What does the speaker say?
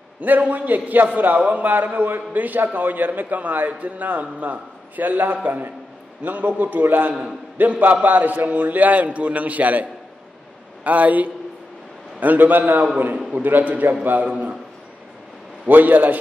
Nir ŋun nyɛ chɛfura, o ŋmaarimi binshɛɣu kam o nyɛrimi kaman ayi ti naam maa, shɛli lahi kani, niŋbu ku tooi lahi niŋ. Din paai paari shɛli ŋun lee yɛn tooi niŋ shɛli. Ayi, n Duuma Naawuni, Kudratu Jabbaru maa, o yɛla.